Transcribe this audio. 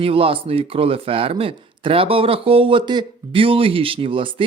Власної кролеферми треба враховувати біологічні властивості.